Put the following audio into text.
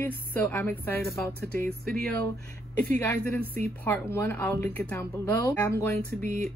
So I'm excited about today's video. If you guys didn't see part one, I'll link it down below. I'm going to be